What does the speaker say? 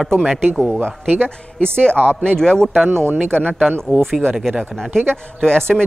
Automatic होगा, ठीक है। इससे आपने जो है वो टर्न ऑन नहीं करना, टर्न ऑफ ही करके रखना है, ठीक है। तो ऐसे में।